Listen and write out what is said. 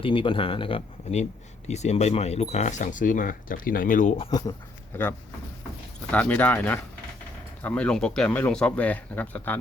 ที่มีปัญหานะครับ อันนี้TCM ใบใหม่ลูกค้าสั่งซื้อมาจากที่ไหนไม่รู้ นะครับ สตาร์ทไม่ได้นะ ทำไม่ลงโปรแกรมไม่ลงซอฟต์แวร์นะครับสตาร์ท